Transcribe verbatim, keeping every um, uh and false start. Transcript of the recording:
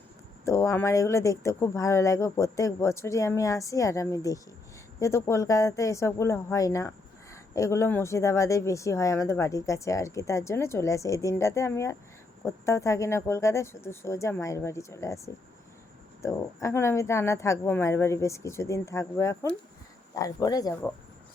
তো আমার এগুলো দেখতে খুব ভালো লাগে, প্রত্যেক বছরই আমি আসি আর আমি দেখি। যেহেতু কলকাতাতে এসবগুলো হয় না, এগুলো মুর্শিদাবাদেই বেশি হয় আমাদের বাড়ির কাছে আর কি, তার জন্য চলে আসি। এই দিনটাতে আমি আর কোথাও থাকি না কলকাতায়, শুধু সোজা মায়ের বাড়ি চলে আসি। তো এখন আমি টানা থাকবো মায়ের বাড়ি, বেশ কিছুদিন থাকবো এখন, তারপরে যাব।